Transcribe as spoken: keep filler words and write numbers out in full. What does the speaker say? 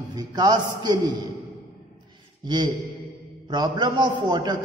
विकास के लिए ये problem of water.